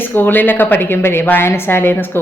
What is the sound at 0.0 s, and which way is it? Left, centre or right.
A woman's voice, left.